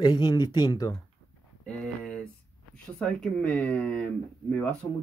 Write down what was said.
Es indistinto. Yo sabés que me baso mucho.